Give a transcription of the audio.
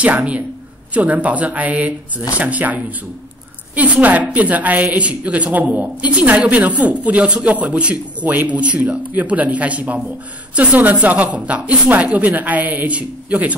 下面，就能保证 IAA 只能向下运输。一出来变成 IAH，又可以冲过膜；一进来又变成负，负的又出又回不去，回不去了，因为不能离开细胞膜。这时候呢，只好靠孔道。一出来又变成 IAH，又可以冲。